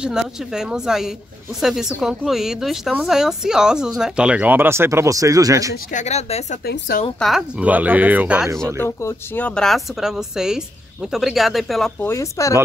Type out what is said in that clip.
Não tivemos aí o serviço concluído, estamos aí ansiosos, né? Tá legal, um abraço aí pra vocês, viu, gente? A gente que agradece a atenção, tá? Valeu, valeu, valeu. Gilton Coutinho, um abraço pra vocês. Muito obrigada aí pelo apoio, esperamos.